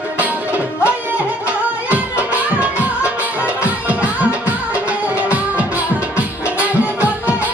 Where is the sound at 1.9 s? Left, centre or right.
Centre.